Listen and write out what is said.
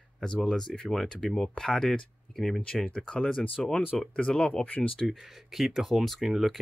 as well as if you want it to be more padded, you can even change the colors and so on. So there's a lot of options to keep the home screen looking.